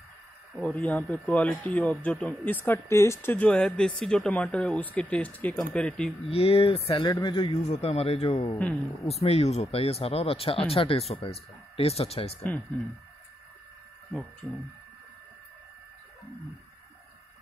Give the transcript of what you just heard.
और यहाँ पे क्वालिटी ऑफ जो इसका टेस्ट जो है देसी जो टमाटर है उसके टेस्ट के कंपैरेटिव, ये सैलेड में जो यूज़ होता है हमारे जो उसमें यूज़ होता है ये सारा, और अच्छा टेस्ट होता है इसका, टेस्ट अच्छा है इसका। ओके।